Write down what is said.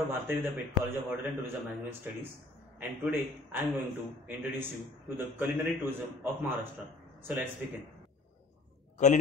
Bharati Vidyapeeth College of Hotel and Tourism Management Studies, and today I am going to introduce you to the culinary tourism of Maharashtra. So let's begin.